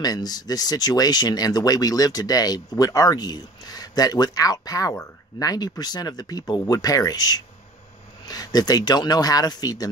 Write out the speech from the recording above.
This situation and the way we live today would argue that without power, 90% of the people would perish. That they don't know how to feed